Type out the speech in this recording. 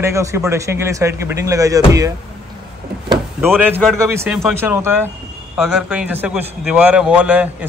उसकी प्रोटेक्शन के लिए साइड की बिडिंग लगाई जाती है। Door as guard का भी सेम फंक्शन होता है। अगर कहीं जैसे कुछ दीवार है, वॉल है, इस